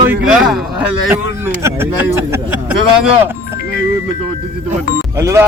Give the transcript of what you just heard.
Live തോറ്റിച്ചിട്ട് പറ്റില്ല. അല്ലടാ.